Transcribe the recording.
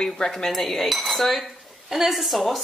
We recommend that you eat. So, and there's the sauce.